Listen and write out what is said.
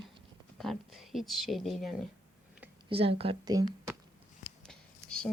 Kart hiç şey değil yani. Güzel bir kart değil. Şimdi.